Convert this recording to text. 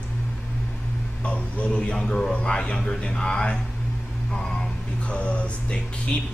A little younger or a lot younger than I, because they keep